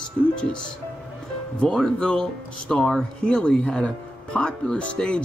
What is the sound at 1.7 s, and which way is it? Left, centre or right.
Speech, centre.